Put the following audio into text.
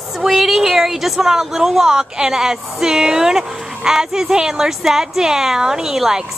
Sweetie here, he just went on a little walk, and as soon as his handler sat down, he like